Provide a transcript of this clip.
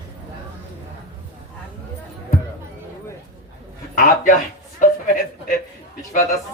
ఆప్యాయ విశ్వత.